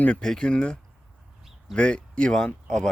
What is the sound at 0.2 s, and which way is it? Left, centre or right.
Speech, centre.